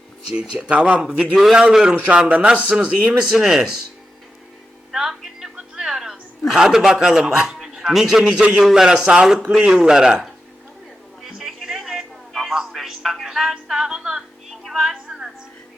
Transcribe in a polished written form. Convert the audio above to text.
Tamam, videoyu alıyorum şu anda. Nasılsınız? İyi misiniz? Doğum gününü kutluyoruz. Hadi bakalım. Nice nice yıllara, sağlıklı yıllara. Teşekkür ederim. Teşekkürler, sağ olun. İyi ki varsınız.